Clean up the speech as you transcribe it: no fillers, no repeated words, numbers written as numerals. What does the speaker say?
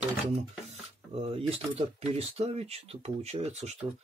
Поэтому, если вот так переставить, то получается, что